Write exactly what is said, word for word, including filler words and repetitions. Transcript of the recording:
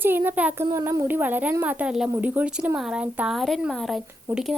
ചെയ്യുന്ന പാക്ക് എന്ന് പറഞ്ഞാൽ മുടി വളരാൻ മാത്രമല്ല, മുടി കൊഴിച്ചിൽ മാറാൻ, താരൻ മാറാൻ, മുടിക്ക്.